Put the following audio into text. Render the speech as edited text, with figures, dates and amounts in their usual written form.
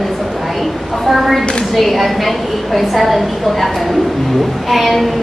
Supply, a former DJ at 98.7 Bicol FM, and